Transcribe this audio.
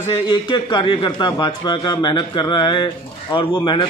से एक एक कार्यकर्ता भाजपा का मेहनत कर रहा है और वो मेहनत।